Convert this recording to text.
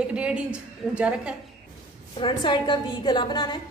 1-1.5 inch ऊंचा रखा है। फ्रंट साइड का वी गला बनाना है।